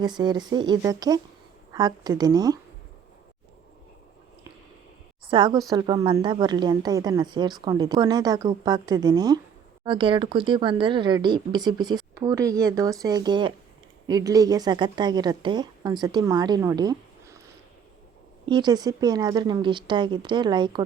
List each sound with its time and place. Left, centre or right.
0.0 s speech: centre
5.3 s speech: centre
18.4 s speech: centre